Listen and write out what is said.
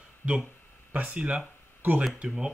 Donc, passez-la correctement.